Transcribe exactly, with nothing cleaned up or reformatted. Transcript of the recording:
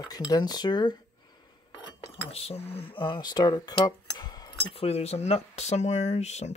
Condenser. Awesome. Uh, starter cup. Hopefully there's a nut somewhere. I'm